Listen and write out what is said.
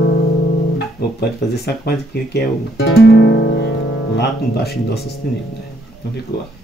Ou pode fazer esse acorde aqui, que é o Lá com baixo em Dó sustenido, né? Então ficou, ó.